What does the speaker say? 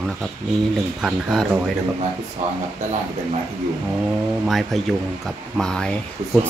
นะครับนี่1,500นะครับ ไม้พุทซ้อนครับด้านล่างจะเป็นไม้พยุง โอ้ไม้พยุงกับไม้พุท